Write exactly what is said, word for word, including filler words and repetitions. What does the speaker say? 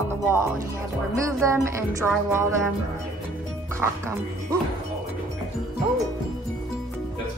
On the wall, and he had to remove them and drywall them, caulk them. Ooh. Oh.